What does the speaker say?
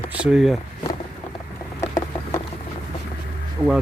Czy je.